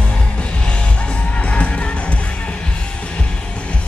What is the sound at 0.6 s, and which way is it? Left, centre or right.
Music, left.